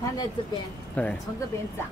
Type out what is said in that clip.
它在这边，对，从这边长。